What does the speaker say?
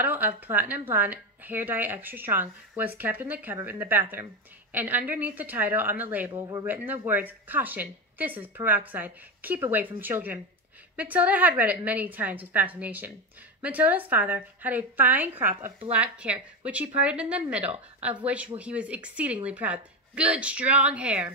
Bottle of Platinum Blonde Hair Dye Extra Strong was kept in the cupboard in the bathroom, and underneath the title on the label were written the words, "Caution, this is peroxide. Keep away from children." Matilda had read it many times with fascination. Matilda's father had a fine crop of black hair, which he parted in the middle, of which he was exceedingly proud. Good strong hair.